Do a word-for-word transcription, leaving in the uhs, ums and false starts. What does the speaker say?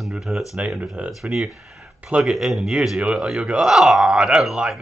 hundred hertz and eight hundred hertz. When you plug it in and use it, you'll, you'll go, oh, I don't like